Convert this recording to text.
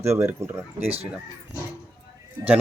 వేడుకుంటున్నాను. జై శ్రీరామ్.